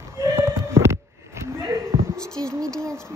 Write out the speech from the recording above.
Excuse me, dance.